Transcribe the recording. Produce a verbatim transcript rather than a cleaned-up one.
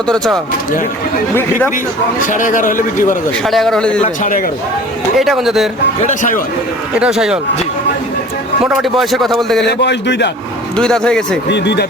সতেরো ছ। বিক্রি দাম? সাড়ে এগারো হলে বিক্রি করা যাবে। সাড়ে এগারো হলে দিয়ে দেবেন। সাড়ে এগারো। এটা কোন জাতের? এটা সাইওয়াল। এটাও সাইহল। জি। মোটামুটি বয়সের কথা বলতে গেলে? এটা বয়স দুই দাঁত। দুই দাঁত হয়ে গেছে। জি, দুই দাঁত।